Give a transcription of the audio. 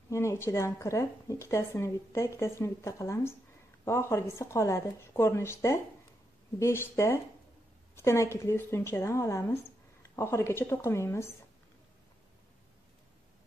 Yana ichidan kirib, ikkitasini bitta, ikkitasini bitta qilamiz va oxirgisi qoladi. Shu ko'rinishda 5 ta ikkita nakitli ustunchadan olamiz. Oxirigacha to'qimaymiz.